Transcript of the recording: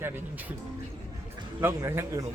ค่นี้จริงๆนอกเหนืออย่างอื่นผม